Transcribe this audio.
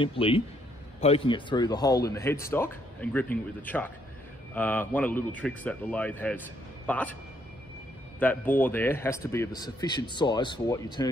Simply poking it through the hole in the headstock and gripping it with a chuck. One of the little tricks that the lathe has, but that bore there has to be of a sufficient size for what you're turning.